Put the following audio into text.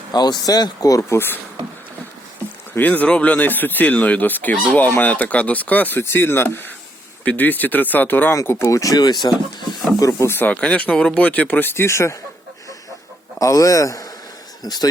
А ось це корпус. Він зроблений з суцільної доски. Була у мене така доска суцільна. Під 230 рамку получилися корпуса. Звісно, в роботі простіше, але.